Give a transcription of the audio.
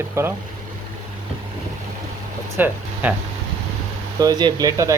করো হচ্ছে। হ্যাঁ, তো এই যে ব্লেডটা।